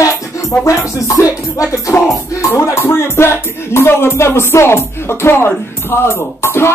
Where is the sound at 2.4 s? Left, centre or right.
Left.